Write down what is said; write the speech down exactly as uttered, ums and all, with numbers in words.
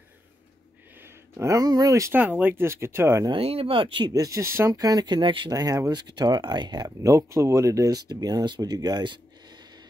I'm really starting to like this guitar. Now, it ain't about cheap. It's just some kind of connection I have with this guitar. I have no clue what it is, to be honest with you guys.